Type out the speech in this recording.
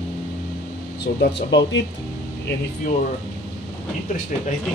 So that's about it. And if you're interested, I think